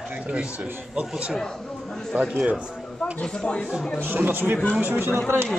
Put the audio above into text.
Cześć. Odpoczynek. Tak jest. Kurwa, człowieku, my musimy się na trening.